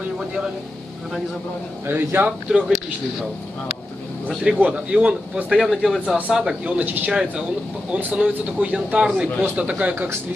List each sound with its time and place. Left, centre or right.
1.9 s speech: right
4.3 s speech: centre
5.6 s speech: centre
6.0 s speech: centre
7.1 s speech: centre
7.9 s speech: right